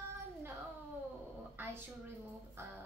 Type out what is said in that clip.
No, I should remove.